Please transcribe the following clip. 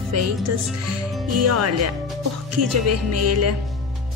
Feitas. E olha, orquídea vermelha.